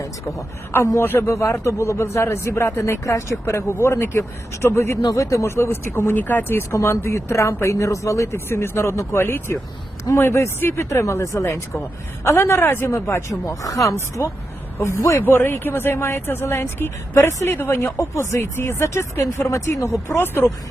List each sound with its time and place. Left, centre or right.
0.9 s speech: left
1.4 s speech: left
5.0 s speech: left
8.4 s speech: left
14.8 s speech: left